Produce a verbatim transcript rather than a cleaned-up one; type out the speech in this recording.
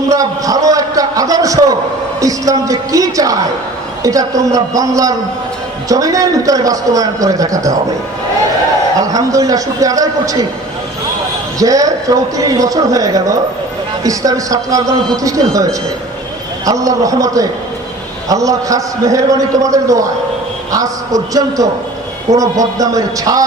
তোমরা ভালো একটা আদর্শ, ইসলাম যে কি চায় এটা তোমরা বাংলার জমিনের ভিতরে বাস্তবায়ন করে দেখাতে হবে। আলহামদুলিল্লাহ, শুকরিয়া আদায় করছি যে চৌত্রিশ বছর হয়ে গেল ইসলামী ছাত্র আন্দোলন প্রতিষ্ঠিত হয়েছে। আল্লাহর রহমতে, আল্লাহর খাস মেহেরবানি, তোমাদের দোয়ায় আজ পর্যন্ত কোনো বদনামের ছাপ।